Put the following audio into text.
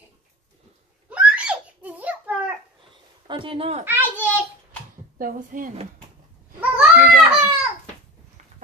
Mommy, did you burp? I did not. I did. That was Hannah. Mom!